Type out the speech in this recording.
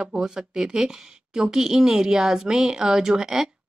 हो सकते थे, क्योंकि इन एरियाज में जो है।